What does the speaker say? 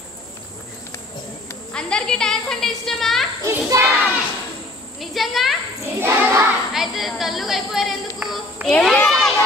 అందరికీ డాన్స్ అంటే ఇష్టమా? నిజంగా? అయితే డల్లుగా అయిపోయారు ఎందుకు?